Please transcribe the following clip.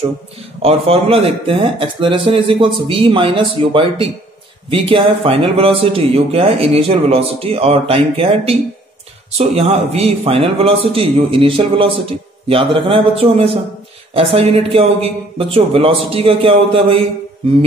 और फॉर्मूला देखते हैं, acceleration is equals v minus u by t। V क्या है? Final velocity, you क्या है? इनिशियल वेलोसिटी, और टाइम क्या है? टी। सो यहाँ v final velocity, u initial velocity, याद रखना है बच्चों हमेशा। ऐसा यूनिट क्या होगी बच्चों? वेलोसिटी का क्या होता है भाई?